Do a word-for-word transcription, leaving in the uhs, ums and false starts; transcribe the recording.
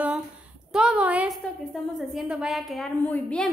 Todo esto que estamos haciendo vaya a quedar muy bien.